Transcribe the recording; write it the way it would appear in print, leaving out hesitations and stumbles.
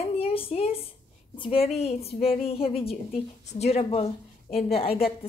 10 years, yes. It's very heavy duty. It's durable. And I got